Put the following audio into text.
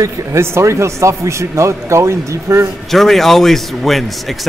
Historical stuff we should not go in deeper. Germany always wins, except.